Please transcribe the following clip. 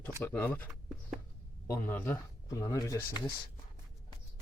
Topraktan alıp onları da kullanabilirsiniz.